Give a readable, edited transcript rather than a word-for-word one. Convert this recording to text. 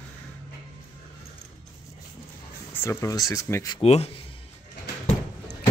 Vou mostrar pra vocês como é que ficou.